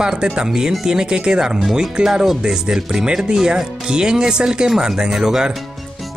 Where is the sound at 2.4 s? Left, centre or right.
Centre.